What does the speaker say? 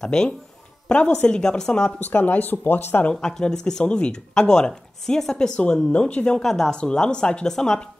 Tá bem? Para você ligar para a SumUp, os canais de suporte estarão aqui na descrição do vídeo. Agora, se essa pessoa não tiver um cadastro lá no site da SumUp,